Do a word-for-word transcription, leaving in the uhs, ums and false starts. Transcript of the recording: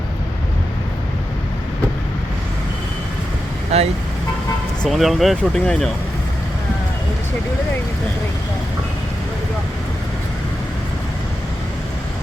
Hi. സുമതികളുടെ shooting കഴിഞ്ഞോ? ഒരു schedule കഴിഞ്ഞിട്ട് ബ്രേക്ക്.